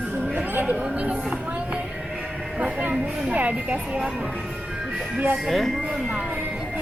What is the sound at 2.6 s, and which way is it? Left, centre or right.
Music, right.